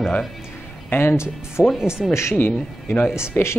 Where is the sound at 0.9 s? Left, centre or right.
Left.